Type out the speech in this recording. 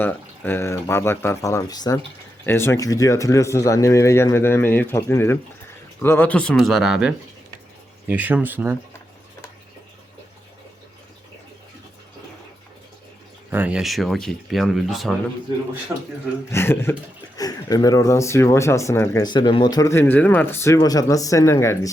Bardaklar falan fistan. En sonki videoyu hatırlıyorsunuz. Annem eve gelmeden hemen evi toplayayım dedim. Burada vatosumuz var abi. Yaşıyor musun lan? Ha yaşıyor, okey. Bir an öldü sandım. Suyunu boşaltıyoruz. Ömer oradan suyu boşaltsın arkadaşlar. Ben motoru temizledim, artık suyu boşaltması senden kardeşim.